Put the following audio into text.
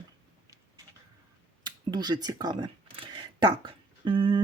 Дуже цікаве. Так.